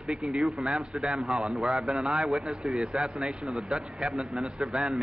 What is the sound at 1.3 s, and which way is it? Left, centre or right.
Speech, right.